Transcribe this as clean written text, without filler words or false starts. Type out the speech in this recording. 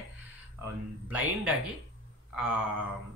ಬ್ಲೈಂಡಾಗಿ.